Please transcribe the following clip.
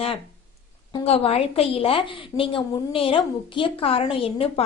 உங்கள் வாழ்க்கையில் நீங்கள் முன்னேற முக்கிய காரணம் என்ன?